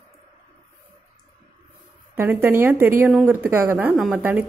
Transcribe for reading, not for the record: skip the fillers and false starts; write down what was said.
தனித்தனியாக தெரியணுங்கிறதுக்காக தான் நம்ம தனி.